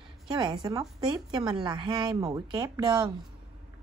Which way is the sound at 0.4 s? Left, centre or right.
Centre.